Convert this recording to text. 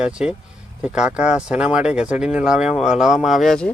છે. તે કાકા શેના માટે ઘસેડીને લાવવામાં આવ્યા છે?